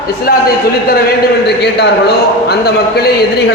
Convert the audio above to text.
இஸ்லாத்தை சொல்லித்தர வேண்டும் என்று கேட்டார்களோ அந்த மக்களே எதிரிகள்.